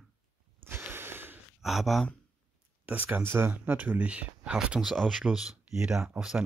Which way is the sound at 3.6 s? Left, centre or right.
Right.